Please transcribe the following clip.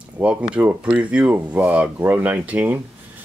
Welcome to a preview of Grow 19.